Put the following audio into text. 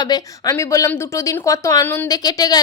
হবে। আমি বললাম দুটো দিন কত আনন্দে কেটে গেল।